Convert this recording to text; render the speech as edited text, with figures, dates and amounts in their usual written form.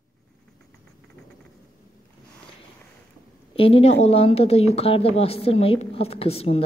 Enine olanda da yukarıda bastırmayıp alt kısmında.